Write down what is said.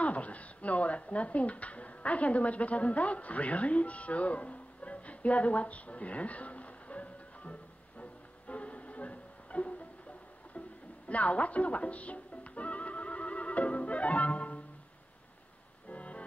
Marvelous. No, that's nothing. I can do much better than that. Really? Sure. You have a watch? Yes. Now, watch the watch.